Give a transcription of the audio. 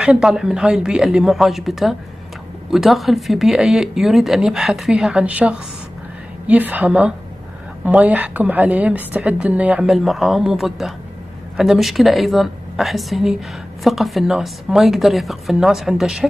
الحين طالع من هاي البيئة اللي مو عاجبته وداخل في بيئة يريد أن يبحث فيها عن شخص يفهمه، ما يحكم عليه، مستعد إنه يعمل معاه مو ضده. عنده مشكلة أيضا أحس هني ثقة في الناس، ما يقدر يثق في الناس، عنده شك.